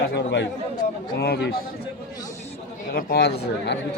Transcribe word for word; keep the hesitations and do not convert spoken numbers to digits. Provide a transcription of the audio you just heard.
ভাই পনেরো বিশ এখন পাওয়া যাচ্ছে আর।